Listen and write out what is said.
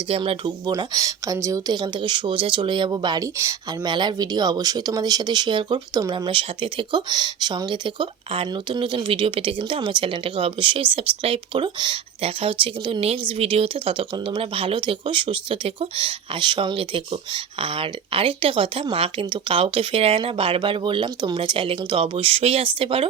আজকে আমরা ঢুকবো না, কারণ যেহেতু এখান থেকে সোজা চলে যাব বাড়ি। আর মেলার ভিডিও অবশ্যই তোমাদের সাথে শেয়ার করবো, তোমরা আমরা সাথে থেকো, সঙ্গে থেকো। আর নতুন নতুন ভিডিও পেতে কিন্তু আমার চ্যানেলটাকে অবশ্যই সাবস্ক্রাইব করো। দেখা হচ্ছে কিন্তু নেক্সট ভিডিওতে, ততক্ষণ তোমরা ভালো থেকো, সুস্থ থেকো আর সঙ্গে থেকো। আর আরেকটা কথা, মা কিন্তু কাউকে ফেরায় না, বারবার বললাম, তোমরা চাইলে কিন্তু অবশ্যই আসতে পারো।